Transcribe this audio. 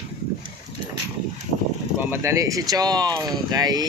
Nagmamadali si Chong kay.